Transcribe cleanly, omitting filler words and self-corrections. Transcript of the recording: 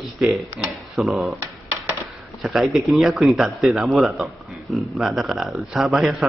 して、その社会的に役に立ってなんぼだと、まあだからサーバー屋さん。